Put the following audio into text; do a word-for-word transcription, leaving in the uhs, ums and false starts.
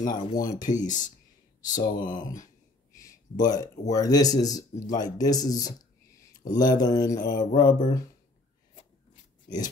Not one piece. So, um, but where this is like, this is leather and uh, rubber, it's